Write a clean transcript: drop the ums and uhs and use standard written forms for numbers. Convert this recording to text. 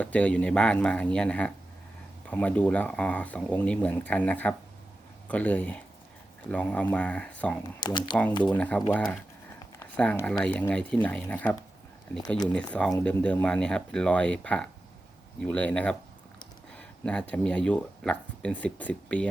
เจออยู่ในบ้านมาอย่างเงี้ยนะฮะ พอมาดูแล้วอ๋อสององค์นี้เหมือนกันนะครับ ก็เลย ลองเอามาส่องลงกล้องดูนะครับว่า สร้างอะไรยังไงที่ไหนนะครับ อันนี้ก็อยู่ในซองเดิมๆมาเนี่ยครับเป็นรอยพระ อยู่เลยนะครับ น่าจะมีอายุหลักเป็น10 ปี